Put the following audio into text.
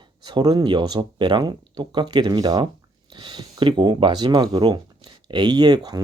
36배랑 똑같게 됩니다. 그리고 마지막으로 A의